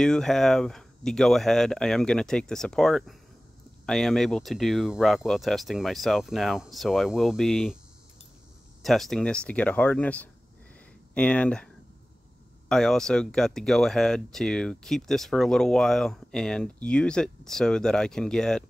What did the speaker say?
Do have the go ahead. I am going to take this apart. I am able to do Rockwell testing myself now, so I will be testing this to get a hardness. And I also got the go ahead to keep this for a little while and use it so that I can get